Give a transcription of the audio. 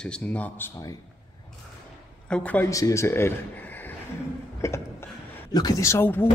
It's nuts, mate. How crazy is it, Ed? Look at this old wall.